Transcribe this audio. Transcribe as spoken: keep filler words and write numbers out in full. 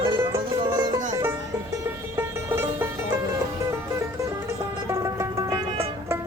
(no speech)